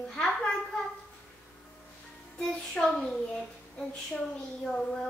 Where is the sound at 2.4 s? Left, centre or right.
Centre.